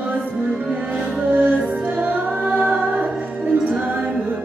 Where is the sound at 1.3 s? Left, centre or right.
Right.